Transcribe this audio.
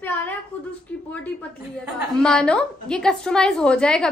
प्यारा है, खुद उसकी बॉडी पतली है। मानो ये कस्टमाइज हो जाएगा।